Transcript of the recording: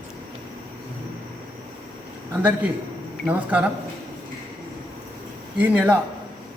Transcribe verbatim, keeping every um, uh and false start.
అందరికీ నమస్కారం. ఈ నెల.